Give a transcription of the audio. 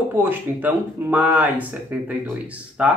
Oposto, então mais 72, tá?